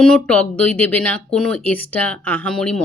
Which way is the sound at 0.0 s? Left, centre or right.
Centre.